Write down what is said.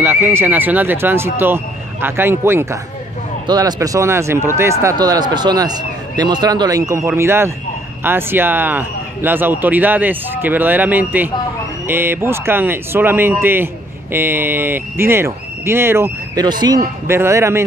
La Agencia Nacional de Tránsito acá en Cuenca. Todas las personas en protesta, todas las personas demostrando la inconformidad hacia las autoridades que verdaderamente buscan solamente dinero, dinero, pero sin verdaderamente.